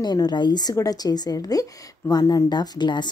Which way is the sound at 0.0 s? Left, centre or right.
Left.